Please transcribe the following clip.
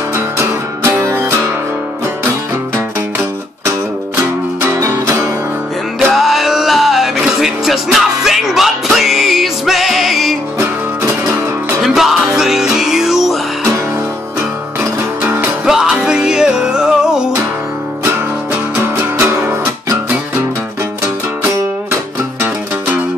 And I lie because it does nothing but please me and bother you, bother you.